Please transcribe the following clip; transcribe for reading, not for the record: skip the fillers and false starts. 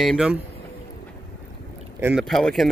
Named him. And the pelican.